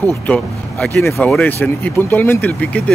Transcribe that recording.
Justo a quienes favorecen y puntualmente el piquete.